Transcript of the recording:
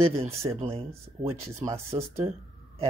Living siblings, which is my sister and